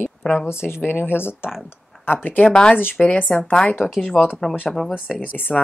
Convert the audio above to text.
Pra vocês verem o resultado. Apliquei a base, esperei assentar e tô aqui de volta pra mostrar pra vocês. Esse